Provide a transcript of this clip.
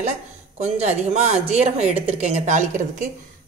கொஞ்சம் அதிகமாக ஜீரகம் எடுத்திருக்கேங்க தாளிக்கிறதுக்கு.